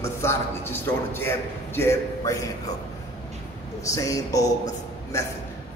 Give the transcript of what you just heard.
Methodically, just throwing a jab, jab, right hand hook. Same old method.